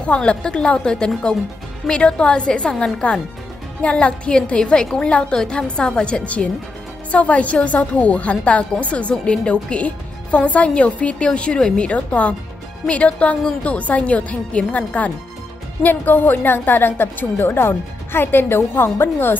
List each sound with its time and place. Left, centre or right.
0.0 s a woman's voice: left
15.8 s a woman's voice: left